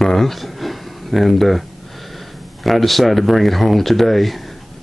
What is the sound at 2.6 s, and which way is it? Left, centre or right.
Speech, centre.